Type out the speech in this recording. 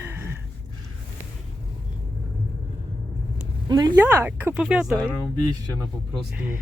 No jak? Opowiadaj. Zarąbiście, no po prostu.